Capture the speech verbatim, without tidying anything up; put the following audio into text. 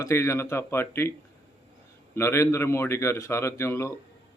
Bharatiya Janata party Narendra Modi గారి సారథ్యంలో.